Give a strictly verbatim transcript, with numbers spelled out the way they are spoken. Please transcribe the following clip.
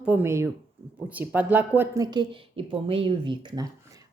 Помию оці подлокотники і помию вікна.